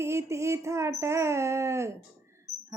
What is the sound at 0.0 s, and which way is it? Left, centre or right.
Speech, right.